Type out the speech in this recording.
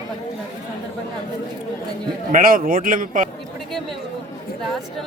పలుకుతున్నారు. ఈ సందర్భంగా అందరికీ ధన్యవాదాలు. మేడం, రోడ్ల ఇప్పటికే మేము రాష్ట్రం.